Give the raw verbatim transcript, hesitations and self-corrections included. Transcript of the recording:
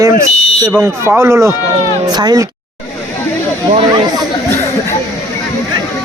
এবং ফাউল হলো সাহিল।